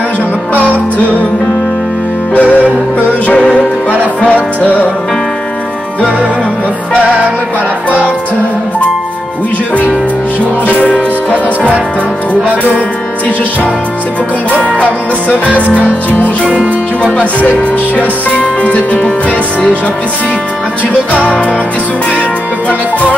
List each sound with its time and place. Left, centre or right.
2.3 s music: left
10.7 s music: left
14.6 s music: left
17.4 s music: left